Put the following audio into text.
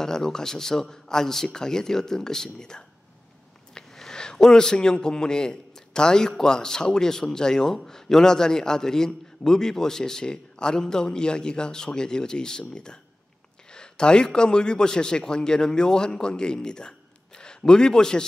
나라로 가셔서 안식하게 되었던 것입니다. 오늘 성경 본문에 다윗과 사울의 손자요 요나단의 아들인 므비보셋의 아름다운 이야기가 소개되어져 있습니다. 다윗과 므비보셋의 관계는 묘한 관계입니다. 므비보셋